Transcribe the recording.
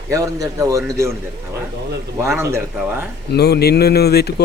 ఎవరిని తిడతావు? వరుణ దేవుని తిడతావా? వానం తిడతావా? నువ్వు నిన్ను నువ్వు తిట్టుకో.